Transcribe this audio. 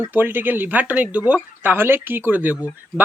পোলট্রিকে liver tonic দেবো তাহলে কি করে দেবো? বা